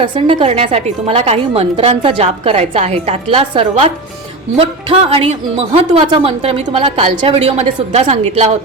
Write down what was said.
प्रसन्न करण्यासाठी तुम्हाला काही मंत्रांचा जाप करायचा आहे. त्यातला सर्वात मोठा आणि महत्त्वाचा मंत्र मी तुम्हाला कालच्या व्हिडिओमध्ये सुद्धा सांगितला होता.